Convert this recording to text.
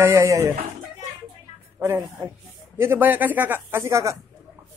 Iya. Udah, udah. Itu banyak, kasih kakak, kasih kakak.